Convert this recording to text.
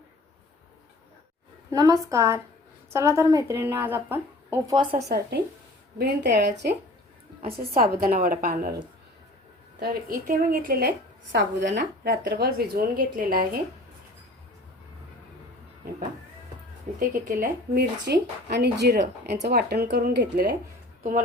नमस्कार, चला तर मैत्रिणी, आज आपण उपवासासाठी बिनतेलाचे असे साबुदाणा वडा पाहणार आहोत. तर इथे मी घेतलेले आहे साबुदाणा, रात्रभर भिजवून घेतलेला आहे. हे पहा, इथे घेतलेलं आहे मिरची आणि जिरं यांचं वाटण करून घेतलेलं आहे. तुम्हाला.